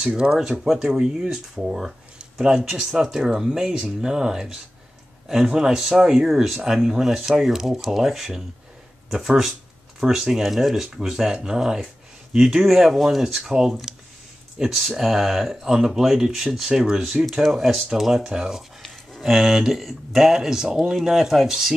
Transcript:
Cigars or what they were used for, but I just thought they were amazing knives. And when I saw yours, I mean, when I saw your whole collection, the first thing I noticed was that knife. You do have one that's called, it's on the blade, it should say Rizzuto Estileto. And that is the only knife I've seen.